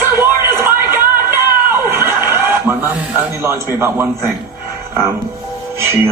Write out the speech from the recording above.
Ward is my God now! My mum only lied to me about one thing. She